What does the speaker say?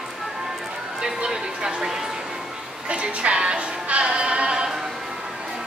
There's literally trash right next to you. 'Cause you're trash.